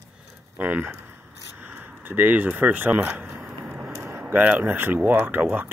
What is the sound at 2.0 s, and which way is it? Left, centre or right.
Speech, right.